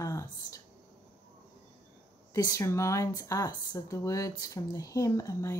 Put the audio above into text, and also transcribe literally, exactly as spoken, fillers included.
This reminds us of the words from the hymn Amazing.